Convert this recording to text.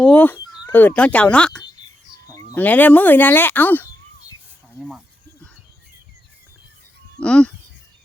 พืชเนาะเจ้าเนาะ นั่นแหละ มือนั่นแหละ เอ้า หายมัน